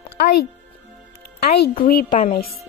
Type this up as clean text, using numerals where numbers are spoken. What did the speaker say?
I agree by my.